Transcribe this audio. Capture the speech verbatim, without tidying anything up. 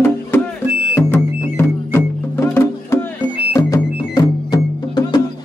(no speech)